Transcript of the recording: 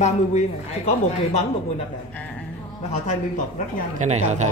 30 viên này, thì có một người bắn, một người nạp đạn. Họ thay liên tục rất nhanh. Cái này họ thay.